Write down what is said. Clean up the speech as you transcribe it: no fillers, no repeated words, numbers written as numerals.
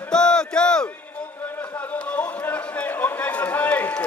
東京。